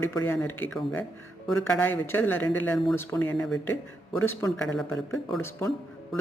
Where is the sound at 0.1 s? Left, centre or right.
Centre.